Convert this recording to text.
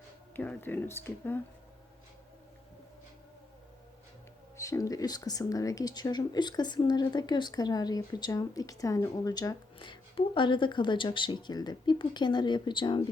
Gördüğünüz gibi. Şimdi üst kısımlara geçiyorum. Üst kısımlara da göz kararı yapacağım. İki tane olacak. Bu arada kalacak şekilde. Bir bu kenara yapacağım. Bir